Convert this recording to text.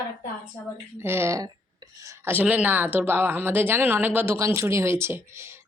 হ্যাঁ, আসলে না, তোর বাবা আমাদের জানেন অনেকবার দোকান চুরি হয়েছে।